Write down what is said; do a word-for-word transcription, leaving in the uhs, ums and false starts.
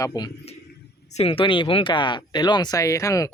ครับผม ซึ่งตัวนี้ผมก็ได้ลองใส่ทั้ง